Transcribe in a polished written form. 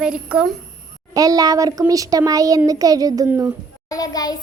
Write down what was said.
എല്ലാവർക്കും ഇഷ്ടമായി എന്ന് കരുതുന്നു. Hello guys.